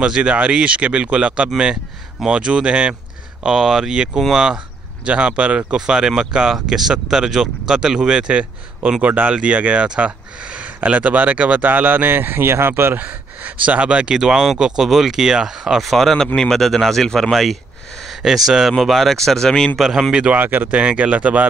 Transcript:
मस्जिद अरीश के बिल्कुल अक़ब में मौजूद हैं और ये कुआं जहाँ पर कुफ़ार मक्का के 70 जो कत्ल हुए थे उनको डाल दिया गया था। अल्लाह तबारक व तआला ने यहाँ पर सहाबा की दुआओं को कबूल किया और फ़ौरन अपनी मदद नाज़िल फ़रमाई। इस मुबारक सरज़मीन पर हम भी दुआ करते हैं कि अल्लाह तबारक।